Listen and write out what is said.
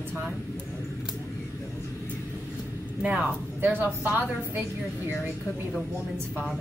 Time. Now, there's a father figure here. It could be the woman's father.